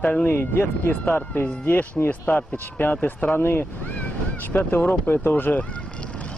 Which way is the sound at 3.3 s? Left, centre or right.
Left.